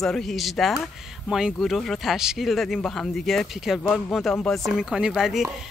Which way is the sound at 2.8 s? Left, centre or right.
Centre.